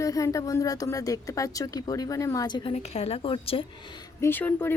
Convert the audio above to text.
এখানটা বন্ধুরা তোমরা দেখতে পাচ্ছ কি পরিমাণে মাছ এখানে খেলা করছে, ভীষণ।